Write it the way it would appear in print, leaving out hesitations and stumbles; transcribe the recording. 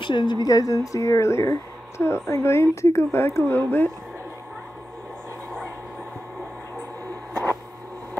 If you guys didn't see earlier. So I'm going to go back a little bit.